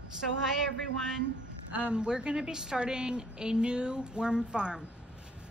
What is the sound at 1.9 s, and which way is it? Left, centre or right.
A woman's voice, right.